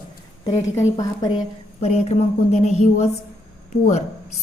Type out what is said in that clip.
तर या ठिकाणी पहा, पर्याय क्रमांक कोणत्या नाही? He was poor.